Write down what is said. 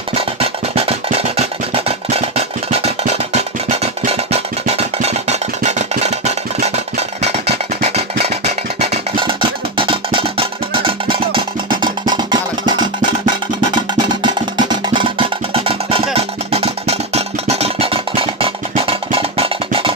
(no speech)